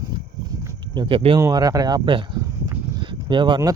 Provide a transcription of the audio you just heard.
જો કે ભેહું હારે હારે આપણે વ્યવહાર નથી.